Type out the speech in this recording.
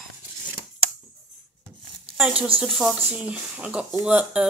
I Twisted Foxy. I got